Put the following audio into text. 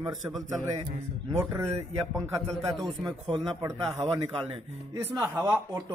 Submersible चल रहे हैं, मोटर या पंखा चलता है तो उसमें खोलना पड़ता है हवा निकालने, इसमें हवा ऑटो।